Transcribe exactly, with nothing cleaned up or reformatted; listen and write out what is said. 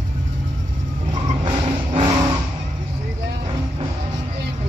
You see that? That steam.